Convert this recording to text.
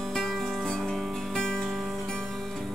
(no speech)